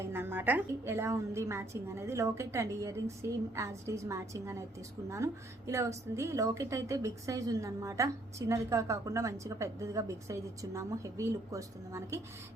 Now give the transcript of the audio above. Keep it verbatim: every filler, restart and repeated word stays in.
అనమాట. ఎలా ఉంది మ్యాచింగ్ అనేది? Locket and earring same as it is matching అనేది తీసుకున్నాను. ఇలా వస్తుంది. లాకెట్ అయితే బిగ్ సైజ్ ఉందన్నమాట. చిన్నదిగా కాకుండా మంచిగా పెద్దదిగా బిగ్ సైజ్ ఇచ్చున్నాము. హెవీ లుక్ వస్తుంది మనకి.